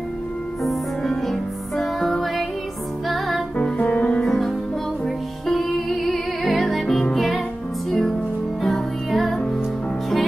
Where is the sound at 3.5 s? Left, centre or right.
Left.